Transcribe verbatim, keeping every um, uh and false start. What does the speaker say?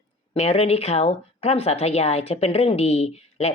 แม้เรื่องที่เขาพร่ำสาธยายจะเป็นเรื่องดีและ